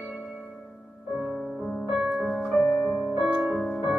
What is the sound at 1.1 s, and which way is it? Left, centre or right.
Music, centre.